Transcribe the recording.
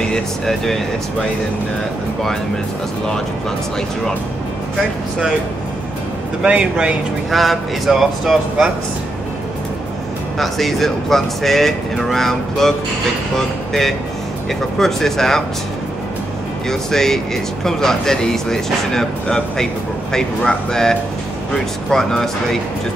This doing it this way than buying them as larger plants later on. Okay, so the main range we have is our starter plants. That's these little plants here in a round plug, big plug here. If I push this out, you'll see it comes out dead easily. It's just in a paper wrap there, roots quite nicely. Just